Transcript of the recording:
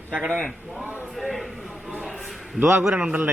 টাকাটা নেন। দোয়া করেন আমরা।